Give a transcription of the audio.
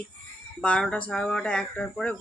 12টা 12:30 1টার পরে।